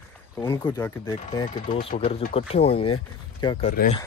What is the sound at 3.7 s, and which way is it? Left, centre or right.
Speech, left.